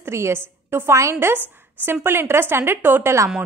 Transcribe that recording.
3 years. To find this simple interest and total amount.